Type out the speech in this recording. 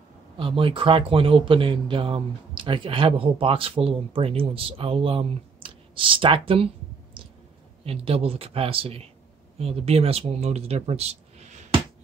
I might crack one open, and I have a whole box full of them, brand new ones. I'll stack them and double the capacity. The BMS won't notice the difference.